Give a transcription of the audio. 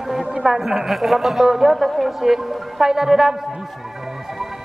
1番山本亮太選手、ファイナルラップ。